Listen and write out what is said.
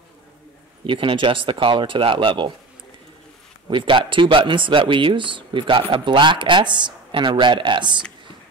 You can adjust the collar to that level. We've got two buttons that we use. We've got a black S and a red S.